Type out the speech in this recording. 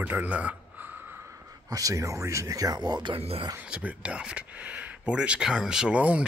Down there. I see no reason you can't walk down there. It's a bit daft. But it's council owned.